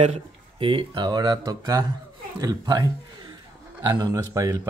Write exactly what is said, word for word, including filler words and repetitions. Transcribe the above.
Y ahora toca el pie. Ah, no, no es pie, el pie.